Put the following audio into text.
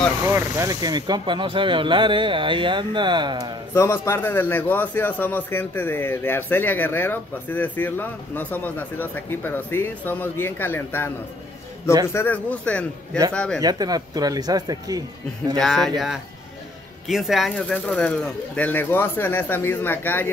Mejor, dale que mi compa no sabe hablar, ahí anda. Somos parte del negocio, somos gente de Arcelia Guerrero, por así decirlo. No somos nacidos aquí, pero sí, somos bien calentanos. Lo que ustedes gusten, ya saben. Ya te naturalizaste aquí. Ya. 15 años dentro del negocio, en esta misma calle.